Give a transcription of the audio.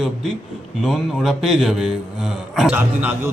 অবধি লোন ওরা পেয়ে যাবে। 4 দিন আগেও।